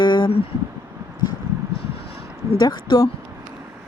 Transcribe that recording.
Дехто.